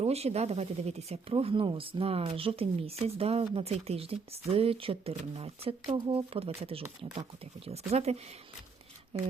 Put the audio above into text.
Хороші, да, давайте дивитися прогноз на жовтень місяць, да, на цей тиждень з 14 по 20 жовтня. Отак от я хотіла сказати.